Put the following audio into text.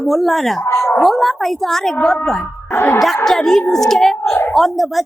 মোল্লারাই তো আরেক বদমাশ। ডাক্তার ইউনূসকে অন্ধবাদ।